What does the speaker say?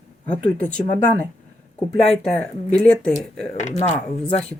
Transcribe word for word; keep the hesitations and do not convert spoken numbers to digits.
Готуйте чемодани, купляйте білети е, на захід.